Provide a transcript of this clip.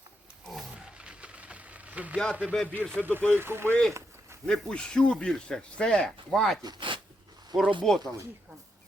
Щоб я тебе більше до тої куми не пущу більше. Все, хватить. Поработали.